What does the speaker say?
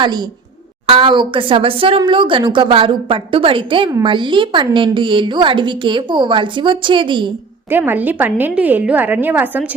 ఆ ఒక్క సంవత్సరంలో గనుక వారు పట్టుబడితే మళ్ళీ 12 ఏళ్ళు అడవికే పోవాల్సి వచ్చేది. మళ్ళీ 12 ఏళ్ళు అరణ్యవాసం.